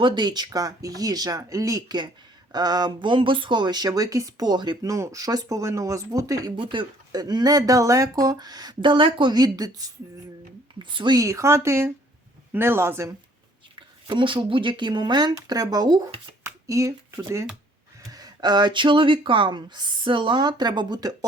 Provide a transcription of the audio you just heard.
Водичка, їжа, ліки, бомбосховище або якийсь погріб. Ну, щось повинно у вас бути і бути недалеко, далеко від своєї хати не лазим. Тому що в будь-який момент треба ух і туди. Чоловікам з села треба бути.